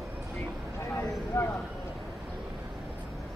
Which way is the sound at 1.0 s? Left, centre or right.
Left.